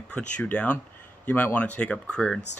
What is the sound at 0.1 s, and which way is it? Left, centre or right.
Speech, centre.